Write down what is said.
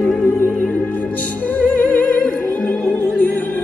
Ci voglio.